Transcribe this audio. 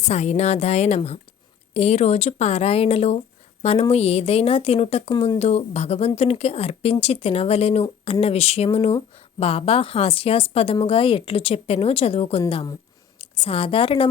సాయినాథాయ నమః. ఈరోజు పారాయణలో మనము ఏదైనా తినుటకు ముందు భగవంతునికి అర్పించి తినవలెను అన్న విషయమును బాబా హాస్యాస్పదముగా ఎట్లు చెప్పెనో చదువుకుందాము. సాధారణ.